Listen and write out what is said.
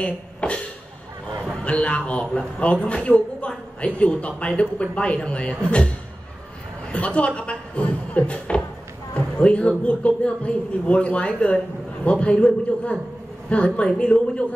มันลาออกแล้ว ออกทำไมอยู่กูก่อน ไอ้อยู่ต่อไปเดี๋ยวกูเป็นใบ้ทำไงอะขอโทษเอาไป เฮ้ยห้ามพูดก้มหน้าไป นี่โวยวายเกิน ขออภัยด้วยพระเจ้าค่ะทหารใหม่ไม่รู้พระเจ้าค่ะ